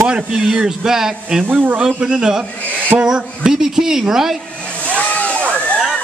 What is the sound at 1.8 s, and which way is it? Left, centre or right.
Speech, centre.